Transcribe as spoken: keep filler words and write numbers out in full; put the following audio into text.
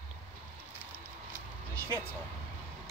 Że świecą.